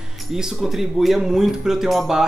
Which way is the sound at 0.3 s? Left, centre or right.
Centre.